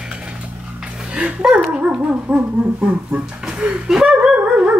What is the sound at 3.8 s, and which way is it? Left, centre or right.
Dog, centre.